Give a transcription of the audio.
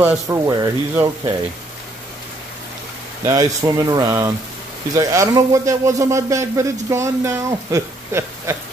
Less for wear. He's okay. Now he's swimming around. He's like, I don't know what that was on my back, but it's gone now.